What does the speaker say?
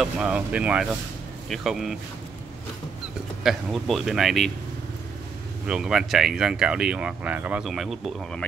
Bên ngoài thôi chứ không. Đây, hút bụi bên này đi, dùng cái bàn chải răng cạo đi, hoặc là các bác dùng máy hút bụi hoặc là máy.